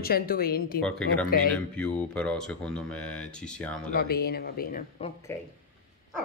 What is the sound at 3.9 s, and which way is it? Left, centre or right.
Speech, left.